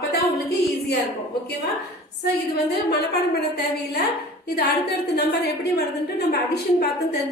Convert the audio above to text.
அப்பதான் உங்களுக்கு ஈஸியா இருக்கும். ஓகேவா? ஸோ இது வந்து மனப்பாடம் பண்ண தேவையில்லை. இது அடுத்தடுத்த நம்பர் எப்படி வருதுன்ட்டு நம்ம அடிஷன் பார்த்து.